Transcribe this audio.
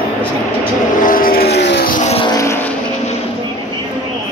From here on.